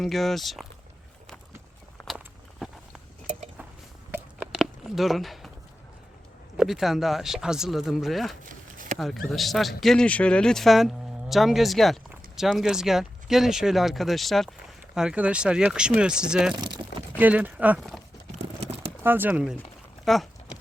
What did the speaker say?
Göz. Durun. Bir tane daha hazırladım buraya. Arkadaşlar. Gelin şöyle lütfen. Cam göz gel. Cam göz gel. Gelin şöyle arkadaşlar. Arkadaşlar yakışmıyor size. Gelin. Al. Al canım benim. Al.